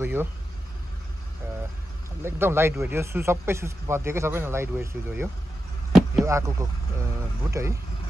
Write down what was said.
यो एकदम light weight, यो सुज सबै सुज मध्येकै सबैभन्दा light weight shoes हो यो। यो आएको बुट है।